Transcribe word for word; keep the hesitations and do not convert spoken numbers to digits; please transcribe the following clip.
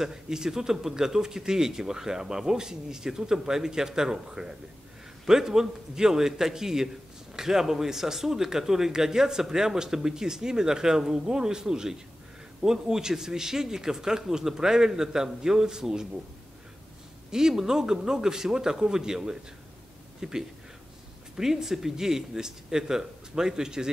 Институтом подготовки третьего храма, а вовсе не институтом памяти о втором храме. Поэтому он делает такие храмовые сосуды, которые годятся прямо, чтобы идти с ними на храмовую гору и служить. Он учит священников, как нужно правильно там делать службу. И много-много всего такого делает. Теперь, в принципе, деятельность эта, с моей точки зрения,